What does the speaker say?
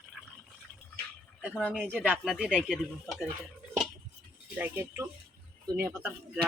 এখন আমি এই যে ডাকনা দিয়ে ডাইকে দিব তরকারিটা, ডাইকে একটু ধনিয়া পাতার।